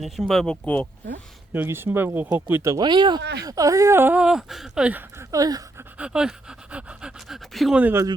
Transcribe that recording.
신발 벗고 응? 여기 신발 벗고 걷고 있다고. 아야, 아야, 아야, 아야, 아야, 피곤해가지고.